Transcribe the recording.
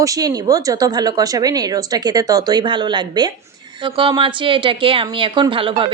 কষিয়ে নিব। যত ভালো কষাবেন এই রোস্টটা খেতে ততই ভালো লাগবে। তো কম আছে এটাকে আমি এখন ভালোভাবে।